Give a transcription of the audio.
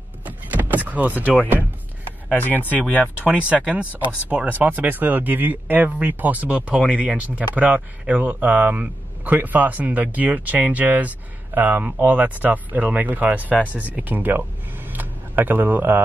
Let's close the door here. As you can see, we have 20 seconds of sport response. So basically, it'll give you every possible pony the engine can put out. It'll quick fasten the gear changes, all that stuff. It'll make the car as fast as it can go. Like a little